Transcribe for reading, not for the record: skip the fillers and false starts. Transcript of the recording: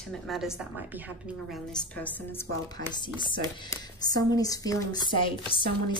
Intimate matters that might be happening around this person as well, Pisces. So someone is feeling safe. Someone is